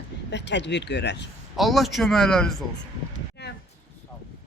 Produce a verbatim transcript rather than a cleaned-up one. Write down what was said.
Və tədbir görər. Allah köməkləriniz olsun.